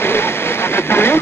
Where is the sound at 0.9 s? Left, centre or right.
Left.